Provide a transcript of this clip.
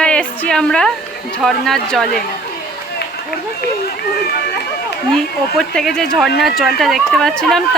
এসছি আমরা ঝর্ণার জলে। ওপর থেকে যে ঝর্ণার জলটা দেখতে পাচ্ছিলাম।